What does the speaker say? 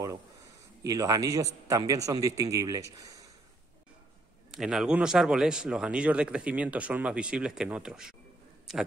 Oro, y los anillos también son distinguibles. En algunos árboles los anillos de crecimiento son más visibles que en otros.